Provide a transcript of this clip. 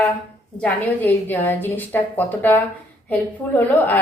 জানিও যে এই জিনিসটা কতটা হেল্পফুল হলো।